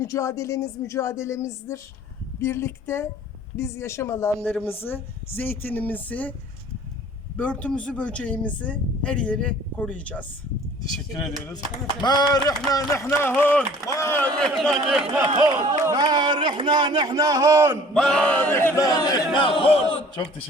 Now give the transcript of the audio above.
Mücadeleniz mücadelemizdir. Birlikte biz yaşam alanlarımızı, zeytinimizi, börtümüzü, böceğimizi her yere koruyacağız. Teşekkür ediyoruz. ما رحنا نحنا هون، ما رحنا نحنا هون، ما رحنا نحنا هون، ما رحنا نحنا هون. Çok teşekkür.